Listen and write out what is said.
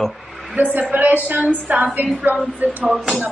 The separation starting from the talking.